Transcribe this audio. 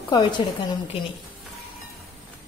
കുഴച്ചെടുക്കാം നമുക്കിനി.